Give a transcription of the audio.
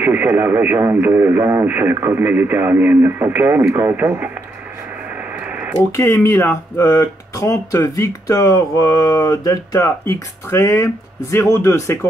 Ici c'est la région de Valence, côte méditerranéenne. Ok, micro. Ok Emile, hein, 30 Victor Delta X-ray 02, c'est correct.